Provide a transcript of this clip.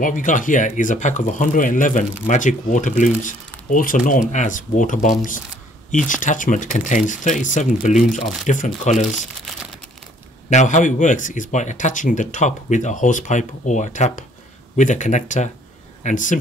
What we got here is a pack of 111 magic water balloons, also known as Waterbombs. Each attachment contains 37 balloons of different colors. Now how it works is by attaching the top with a hose pipe or a tap with a connector and